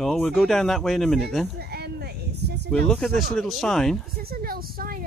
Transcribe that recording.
Oh, we'll go down that way in a minute then. We'll look at this little sign. It says a little sign.